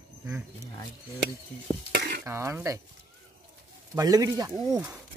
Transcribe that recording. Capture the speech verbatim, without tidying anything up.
കാണണ്ടേ? വെള്ളം കിട്ടിക്ക.